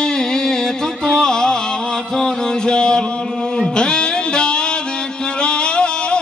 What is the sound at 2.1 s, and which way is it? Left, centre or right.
Mantra, centre.